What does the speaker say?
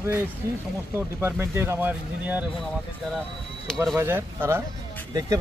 এসেছি সমস্ত ডিপার্টমেন্টের আমার ইঞ্জিনিয়ার এবং আমাদের যারা সুপারভাইজার তারা দেখতে।